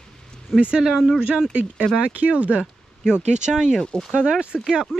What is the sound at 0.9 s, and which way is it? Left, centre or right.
Speech, centre.